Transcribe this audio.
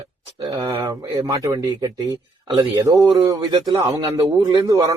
மாட்டு வண்டி கட்டி அல்லது ஏதோ ஒரு விதத்துல அவங்க அந்த ஊர்ல இருந்து வரணும்.